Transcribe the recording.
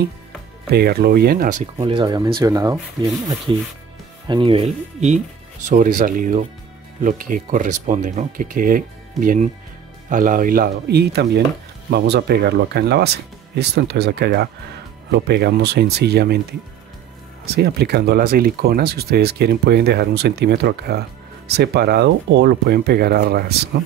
Pegarlo bien, así como les había mencionado, bien aquí a nivel y sobresalido lo que corresponde, ¿no? Que quede bien al lado y lado. Y también vamos a pegarlo acá en la base. Listo, entonces acá ya lo pegamos sencillamente así, aplicando la silicona. Si ustedes quieren pueden dejar un centímetro acá separado o lo pueden pegar a ras, ¿no?